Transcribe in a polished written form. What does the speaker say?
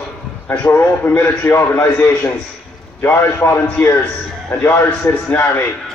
And to our open military organisations, the Irish Volunteers and the Irish Citizen Army.